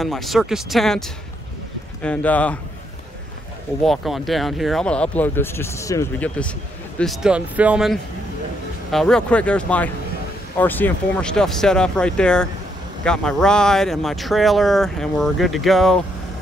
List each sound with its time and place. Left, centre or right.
0.0 s speech: centre
3.8 s speech: centre